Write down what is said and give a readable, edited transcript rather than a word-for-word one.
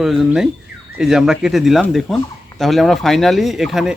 প্রয়োজন নেই। এই যে আমরা কেটে দিলাম, দেখুন। তাহলে আমরা ফাইনালি এখানে।